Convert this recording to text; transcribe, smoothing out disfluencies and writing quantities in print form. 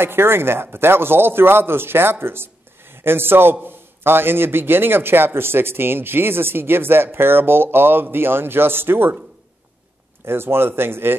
Hearing that, but that was all throughout those chapters. And so in the beginning of chapter 16, Jesus, he gives that parable of the unjust steward. It is one of the things.